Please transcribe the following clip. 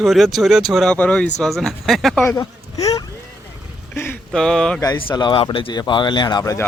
છોરીઓ છોરીઓ, છોરા પર વિશ્વાસ ના થાય હવે તો. ગાઈસ, ચલો હવે આપણે જઈએ પાવાગઢ. આપણે.